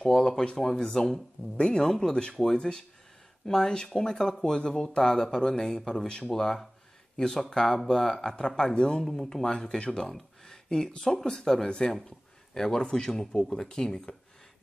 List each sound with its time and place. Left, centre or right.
0.0 s speech: centre
9.0 s speech: centre
10.0 s a sound: centre
10.9 s speech: centre